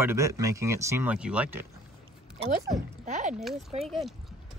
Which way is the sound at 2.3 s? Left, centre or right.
Centre.